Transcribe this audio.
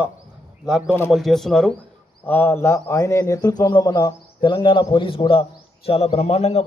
Lockdown అమలు చేస్తున్నారు. ఆయన నేతృత్వంలో మన తెలంగాణ పోలీస్ కూడా చాలా బ్రహ్మాండంగా.